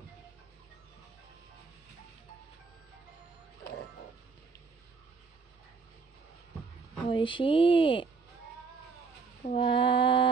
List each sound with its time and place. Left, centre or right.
7.1 s speech: centre
9.4 s speech: centre